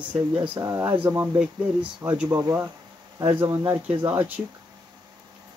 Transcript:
Sevgiler, her zaman bekleriz Hacı Baba. Her zaman herkese açık.